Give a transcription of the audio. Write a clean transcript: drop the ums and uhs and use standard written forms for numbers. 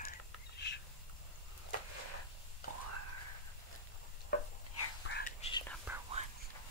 Brush or hairbrush number 1.